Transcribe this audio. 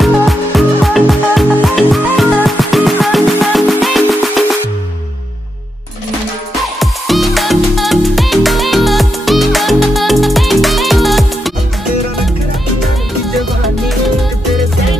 (no speech)